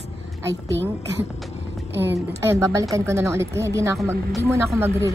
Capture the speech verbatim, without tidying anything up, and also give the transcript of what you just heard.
I think. And, ayun, babalikan ko na lang ulit kayo. Hindi na ako mag, hindi muna ako magre